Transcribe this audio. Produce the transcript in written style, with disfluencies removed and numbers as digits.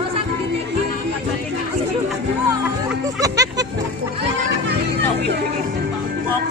Usah tinggi-tinggi.